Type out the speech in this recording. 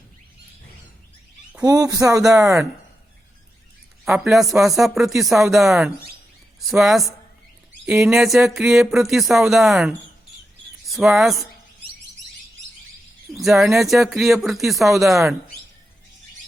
खूप सावधान. आपल्या श्वासाप्रती सावधान, श्वास येण्याच्या क्रियेप्रती सावधान, श्वास जाण्याच्या क्रियेप्रती सावधान.